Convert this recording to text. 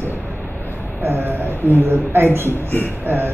In the 80s.